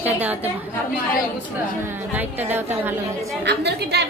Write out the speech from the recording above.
দেওয়াতে, হ্যাঁ, লাইটটা দেওয়াতে ভালো হয়েছে। আপনার কি?